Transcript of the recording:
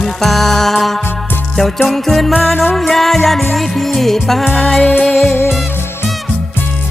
ป่า เจ้าจงคืนมาน้องยาอย่าหนีพี่ไป